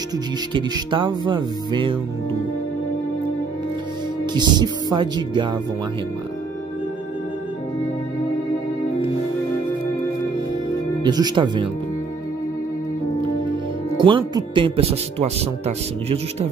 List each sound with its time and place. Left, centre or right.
0.5 s music: centre
4.3 s music: centre
11.0 s music: centre
13.9 s speech: centre